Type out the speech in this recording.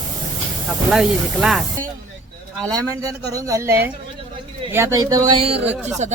आपला विजय जिंकला. अलाइनमेंट त्यानं करून झालेलं आहे. हे आता इथं बघा, हे रोजची सदा.